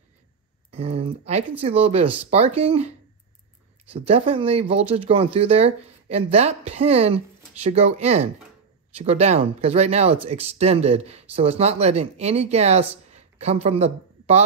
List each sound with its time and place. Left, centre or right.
0.7 s speech: centre
3.9 s speech: centre